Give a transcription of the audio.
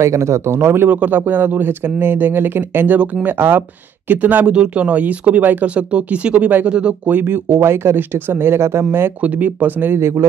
By करना चाहता हूँ। नॉर्मली ब्रोकर तो आपको ज़्यादा दूर हेज करने नहीं देंगे, लेकिन एंजल ब्रोकिंग में आप कितना भी दूर क्यों ना हो इसको भी बाई कर सकते हो, किसी को भी बाई कर सकते हो, कोई भी OI का रिस्ट्रिक्शन नहीं लगाता। मैं खुद भी पर्सनली रेगुलर।